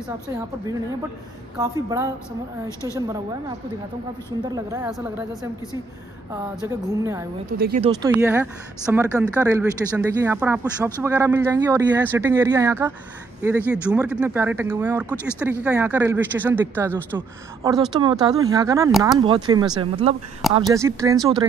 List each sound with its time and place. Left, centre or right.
1.6 s speech: centre
4.4 s speech: centre
6.9 s speech: centre
7.5 s speech: right
7.9 s speech: centre